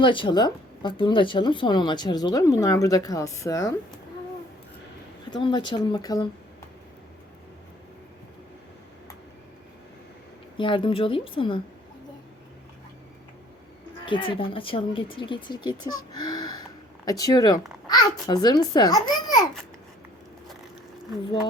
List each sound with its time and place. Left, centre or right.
0.0 s speech: centre
5.4 s speech: centre
10.6 s speech: left
14.0 s speech: left
16.1 s a sound: centre
17.1 s speech: centre